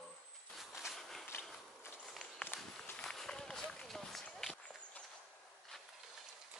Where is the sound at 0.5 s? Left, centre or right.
Centre.